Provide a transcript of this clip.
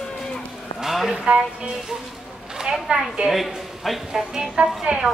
繰り返し、園内で写真撮影を。